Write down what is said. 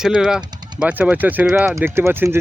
ছেলেরা, বাচ্চা বাচ্চা ছেলেরা দেখতে পাচ্ছেন যে।